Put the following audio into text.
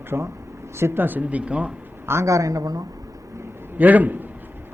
சித்தம் சிந்திக்கும், ஆங்காரம் என்ன பண்ணும்? எழும்.